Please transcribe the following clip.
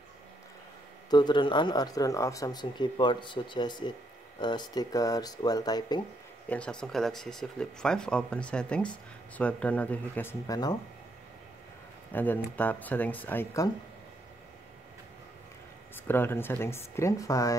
To turn on or turn off Samsung keyboard such as it stickers while typing, in Samsung Galaxy Z Flip 5, open settings, swipe down notification panel, and then tap settings icon. Scroll down settings screen, find